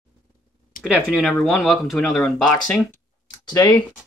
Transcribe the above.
Good afternoon, everyone. Welcome to another unboxing. Today,